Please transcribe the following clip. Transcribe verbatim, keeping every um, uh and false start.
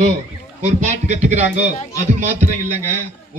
ஒரு பாட்டு கத்துக்கிறாங்க, அது மாத்திரம் இல்லைங்க.